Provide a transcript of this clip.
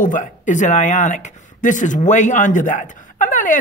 Is an Ioniq. This is way under that. I'm not